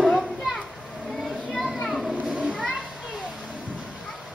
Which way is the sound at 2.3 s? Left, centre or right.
Right.